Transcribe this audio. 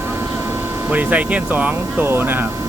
บริใส่เคนสองโตนะครับ